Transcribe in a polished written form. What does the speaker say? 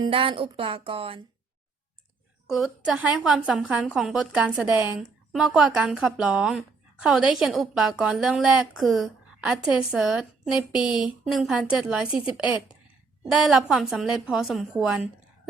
ด้านอุปกรณ์ กลุกจะให้ความสำคัญของบทการแสดงมากกว่าการขับร้อง เขาได้เขียนอุปกรณ์เรื่องแรกคือ อัทเทเซิร์ส ในปี 1741 ได้รับความสำเร็จพอสมควร